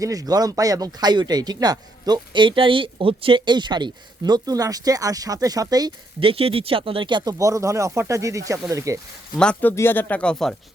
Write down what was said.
জিনিস গরম পাই এবং খাই ওইটাই, ঠিক না? তো এইটারই হচ্ছে এই শাড়ি নতুন আসছে, আর সাথে সাথেই দেখিয়ে দিচ্ছি আপনাদেরকে, এত বড় ধরনের অফারটা দিয়ে দিচ্ছি আপনাদেরকে, মাত্র 2000 টাকা অফার।